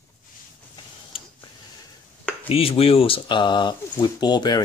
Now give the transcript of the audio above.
These wheels are with ball bearings.